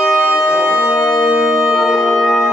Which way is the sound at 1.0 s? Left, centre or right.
Centre.